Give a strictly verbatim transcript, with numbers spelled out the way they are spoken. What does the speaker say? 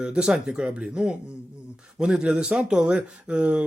Десантні кораблі. Ну, вони для десанту, але е,